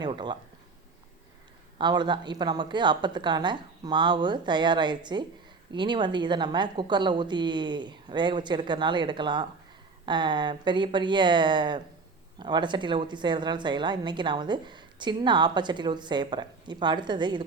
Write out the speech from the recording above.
விட்டுறலாம். அவ்வளோதான். இப்போ நமக்கு அப்பத்துக்கான மாவு தயாராகிடுச்சு. இனி வந்து இதை நம்ம குக்கரில் ஊற்றி வேக வச்சு எடுக்கிறனால எடுக்கலாம். பெரிய பெரிய வடைச்சட்டியில் ஊற்றி செய்கிறதுனால செய்யலாம். இன்றைக்கி நான் வந்து சின்ன ஆப்பச்சட்டியில் ஊற்றி செய்ய போகிறேன். இப்போ அடுத்தது இது.